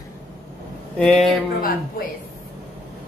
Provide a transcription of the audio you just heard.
Quiere probar, pues.